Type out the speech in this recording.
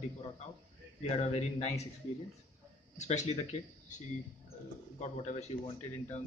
Decoracow. We had a very nice experience, especially the kid. She got whatever she wanted in terms.